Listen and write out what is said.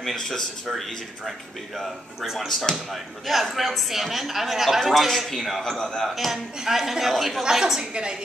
I mean, it's very easy to drink. It'd be a great wine to start the night. Or the afternoon, Yeah, grilled salmon. I would A brunch Pinot. How about that? And I know people like That sounds like a good idea.